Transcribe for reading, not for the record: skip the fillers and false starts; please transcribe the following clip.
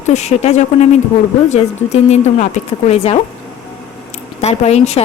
তো সেটা যখন আমি ধরবো, জাস্ট 2-3 দিন তোমরা অপেক্ষা করে যাও, তারপরে।